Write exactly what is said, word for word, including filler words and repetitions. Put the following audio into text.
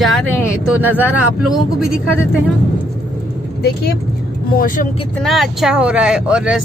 जा रहे हैं तो नज़ारा आप लोगों को भी दिखा देते हैं। देखिए मौसम कितना अच्छा हो रहा है और।